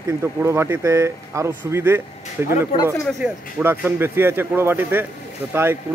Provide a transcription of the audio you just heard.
কিন্তু কুড়োভাটিতে আরও সুবিধে, সেই জন্য প্রোডাকশন বেশি আছে কুড়োভাটিতে। তো তাই।